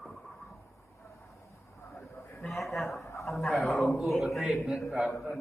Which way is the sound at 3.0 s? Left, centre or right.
Left.